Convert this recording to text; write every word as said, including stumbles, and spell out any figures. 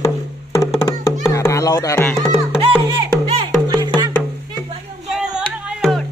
អារ៉ាលោតអារ៉ា។